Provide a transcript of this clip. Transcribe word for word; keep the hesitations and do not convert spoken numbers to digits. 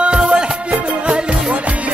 والحبيب الغالي.